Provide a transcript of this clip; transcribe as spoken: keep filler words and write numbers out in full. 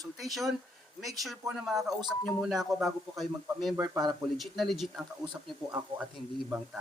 Consultation. Make sure po na makakausap nyo muna ako bago po kayo magpa-member para po legit na legit ang kausap nyo po ako at hindi ibang tao.